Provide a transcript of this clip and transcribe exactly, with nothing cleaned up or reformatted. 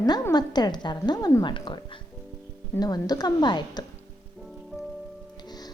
ಮತ್ತೆರಡು ದಾರನ ಒಂದು ಮಾಡ್ಕೊಳ್ಳೋಣ. ಇನ್ನು ಒಂದು ಕಂಬ ಆಯಿತು.